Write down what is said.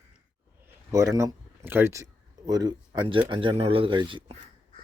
ഒരെണ്ണം കഴിച്ച്, ഒരു അഞ്ചെണ്ണം ഉള്ളത് കഴിച്ച്.